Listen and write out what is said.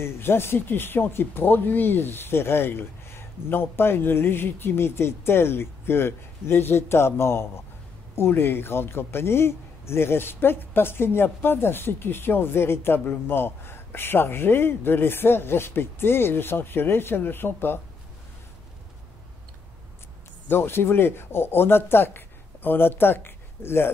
Les institutions qui produisent ces règles n'ont pas une légitimité telle que les États membres ou les grandes compagnies les respectent parce qu'il n'y a pas d'institution véritablement chargée de les faire respecter et de sanctionner si elles ne le sont pas. Donc, si vous voulez, on attaque.